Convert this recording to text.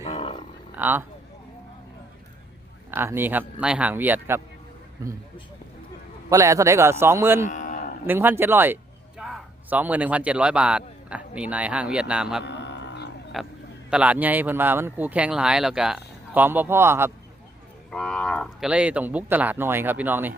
เอา อ่ะนี่ครับนายห่างเวียดครับ ว่าแหละเท่าไหร่ก็21,700 21,700 บาทอ่ะนี่นายห้างเวียดนามครับ ครับ ตลาดใหญ่เพิ่นว่ามันคู่แข่งหลายแล้วก็ของบ่พอครับ ก็เลยต้องบุกตลาดหน่อยครับพี่น้องนี่